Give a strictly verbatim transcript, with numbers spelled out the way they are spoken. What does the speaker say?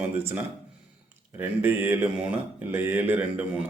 வந்துச்சுன்னா ரெண்டு ஏழு மூணு இல்லை ஏழு ரெண்டு மூணு.